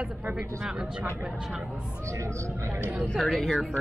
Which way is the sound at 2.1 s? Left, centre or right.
Right.